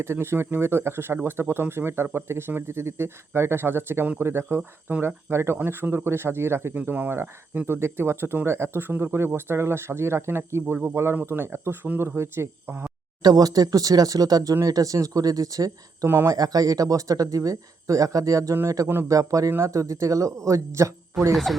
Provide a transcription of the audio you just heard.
Cement নেবে। তো 160 বস্তা প্রথম সিমেন্ট, তারপর থেকে সিমেন্ট দিতে দিতে গাড়িটা সাজাচ্ছে কেমন করে দেখো তোমরা। গাড়িটা অনেক সুন্দর করে সাজিয়ে রাখে কিন্তু মামারা। কিন্তু দেখতে পাচ্ছ তোমরা এত সুন্দর করে বস্তাগুলো সাজিয়ে রাখে না, কি বলবো বলার মতো নয়, এত সুন্দর হয়েছে। একটা বস্তা একটু ছেঁড়া ছিল, তার জন্য এটা চেঞ্জ করে দিচ্ছে। তো মামা একাই এটা বস্তাটা দিবে, তো একা দেওয়ার জন্য এটা কোনো ব্যাপারই না। তো দিতে গেল, ওই যা পড়ে গেছিলো।